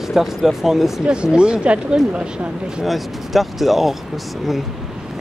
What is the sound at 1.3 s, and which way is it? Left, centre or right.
Speech, centre.